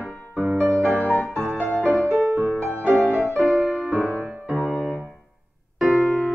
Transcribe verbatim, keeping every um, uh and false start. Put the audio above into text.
(no speech)